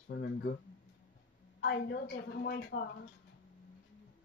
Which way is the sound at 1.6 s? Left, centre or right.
Left.